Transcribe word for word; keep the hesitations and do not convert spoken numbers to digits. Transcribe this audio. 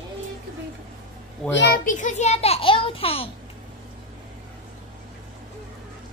Well, Yeah, because you have the air tank.